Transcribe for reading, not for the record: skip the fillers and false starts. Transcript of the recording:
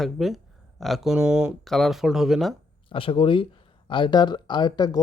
থাকবে, কোনো colour fault হবে না আশা করি। আর এটার আরেকটা।